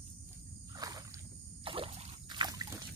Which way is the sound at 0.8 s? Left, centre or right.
Centre.